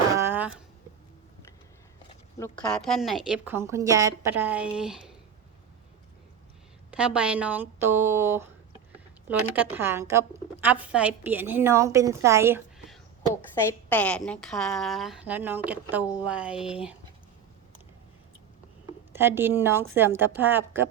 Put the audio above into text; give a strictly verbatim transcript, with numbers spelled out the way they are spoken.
ลูกค้าท่านไหน F ของคุณยายไป ถ้าใบน้องโต ล้นกระถางก็ up size เปลี่ยนให้น้องเป็นไซส์หกไซส์แปดนะคะ แล้วน้องจะโตไว ถ้าดินน้องเสื่อมสภาพก็